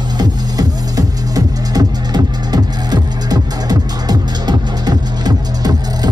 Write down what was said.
(no speech)